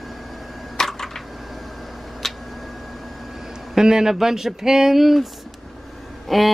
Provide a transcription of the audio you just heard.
And then a bunch of pins.